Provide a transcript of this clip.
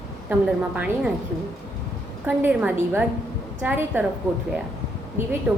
ટમ્બલરમાં પાણી નાખ્યું. ખંડેરમાં દીવા ચારે તરફ ગોઠવ્યા. દિવેટો.